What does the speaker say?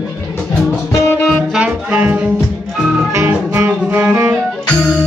(no speech)